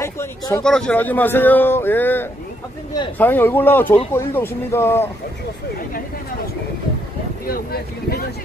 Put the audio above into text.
손가락질 하지 마세요. 예. 사장님 얼굴 나와 좋을 거 1도 없습니다. 우리가 지금.